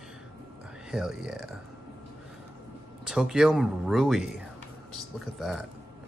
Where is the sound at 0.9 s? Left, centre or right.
Centre.